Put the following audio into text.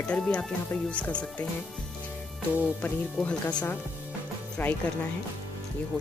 Butter भी आप यहाँ पर यूज़ कर सकते हैं। तो पनीर को हल्का सा फ्राई करना है। ये हो।